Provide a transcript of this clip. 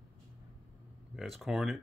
That's Cornit.